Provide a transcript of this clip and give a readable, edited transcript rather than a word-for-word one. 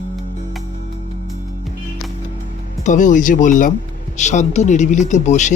তবে ওই যে বললাম, শান্ত নিরিবিলিতে বসে।